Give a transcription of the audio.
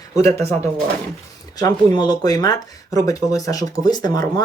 Будете задоволені. Шампунь "Молоко і мед" робить волосся шовковистим, ароматним.